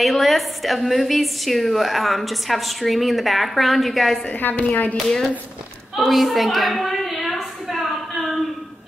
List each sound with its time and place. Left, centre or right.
0.0 s a woman's voice: centre
4.3 s a woman's voice: left
4.9 s speech: centre
5.9 s a sound: centre